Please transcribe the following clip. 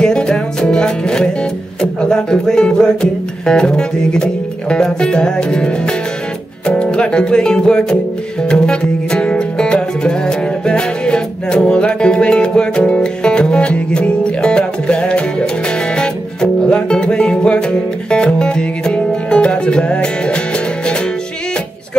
Get down so I can win. I like the way you work it, no diggity, I'm about to bag it up. I like the way you work it, no diggity, I'm about to bag it up now. I like the way you work it, no diggity, I'm about to bag it up. I like the way you work it, no diggity, I'm about to bag it up. She's